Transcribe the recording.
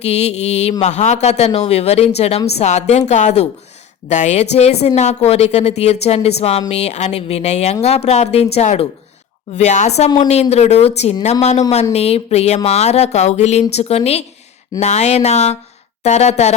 ఈ మహాకథను వివరించడం సాధ్యం కాదు. దయచేసి నా కోరికను తీర్చండి స్వామి అని వినయంగా ప్రార్థించాడు. వ్యాసమునీంద్రుడు చిన్న మనుమన్ని ప్రియమార కౌగిలించుకొని, నాయనా, తరతర.